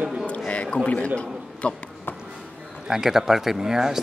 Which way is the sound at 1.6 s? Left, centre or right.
Left.